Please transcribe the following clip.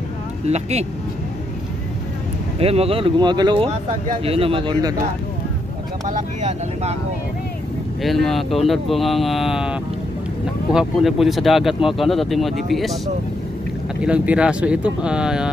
Laki. Ayan mga kaunlad, gumagalaw oh. Ayan na mga kaunlad oh. Pagka malaki yan, alimango. Ayan mga kaunlad po ang nakuha po na po sa dagat mga kaunlad, ating mga DPS. At ilang piraso ito?